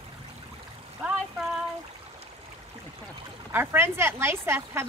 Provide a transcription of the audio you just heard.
Bye, Fry. Our friends at Lyseth have